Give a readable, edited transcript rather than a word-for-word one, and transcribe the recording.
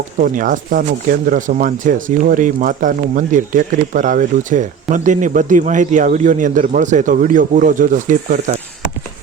ભક્તોની આસ્થાનું કેન્દ્ર સમાન છે. શિહોરી માતાનું મંદિર ટેકરી પર આવેલું છે. મંદિરની બધી માહિતી આ વિડીયોની અંદર મળશે, તો વિડીયો પૂરો જોજો, સ્કીપ કરતા.